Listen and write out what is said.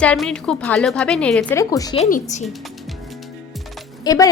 4 minute খুব ভালোভাবে নেড়েচেড়ে কষিয়ে নিচ্ছি। এবার।